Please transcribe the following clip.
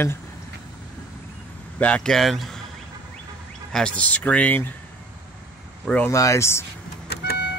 Back end has the screen, real nice.